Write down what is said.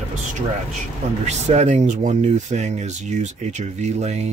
Of a stretch. Under settings, one new thing is use HOV lane.